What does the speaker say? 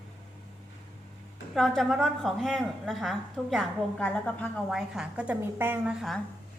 เราจะมาร่อนของแห้งนะคะ ทุกอย่างรวมกันแล้วก็พักเอาไว้ค่ะ ก็จะมีแป้งนะคะ